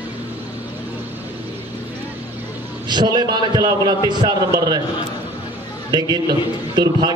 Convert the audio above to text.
सोलेमान चलाव कना तीसरा नंबर रे, लेकिन दुर्भाग्य।